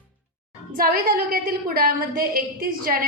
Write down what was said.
जावळी तालुक्यातील कुडाळमध्ये 31 जानेवारी.